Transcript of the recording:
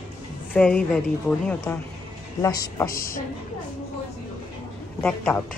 Very very वो नहीं होता, lush push decked out.